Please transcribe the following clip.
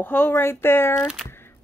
Ho right there.